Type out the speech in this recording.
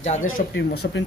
যাদের সবটির